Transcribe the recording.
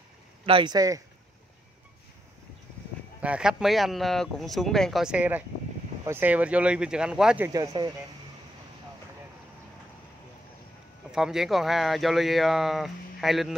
Đầy xe. Khách mấy anh cũng xuống đang coi xe đây. Coi xe bên Jolie bên Trường Anh quá trời chờ xe. Phòng vẫn còn Jolie 2 linh.